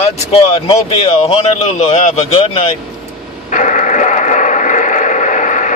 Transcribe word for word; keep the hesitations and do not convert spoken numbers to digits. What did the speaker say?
Mod Squad, Mobile, Honolulu, have a good night.